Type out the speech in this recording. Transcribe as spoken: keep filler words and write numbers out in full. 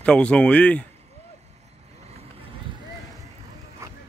Hotelzão aí.